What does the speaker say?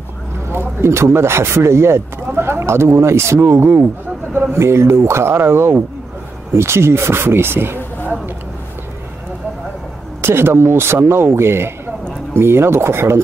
Intuu madaxa fidhayaad adiguna isma ogow, meeldhow ka aragow mijihii furfuraysay. Tixda muusanowgee miinadu ku xidhan.